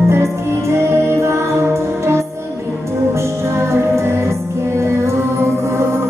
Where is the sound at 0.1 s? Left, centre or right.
Right.